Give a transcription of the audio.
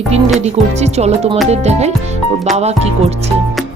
Tiffin ready করছি, চলো তোমাদের দেখাই ওর বাবা কি করছে।